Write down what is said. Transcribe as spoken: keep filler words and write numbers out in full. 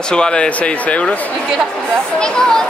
Su vale de seis euros.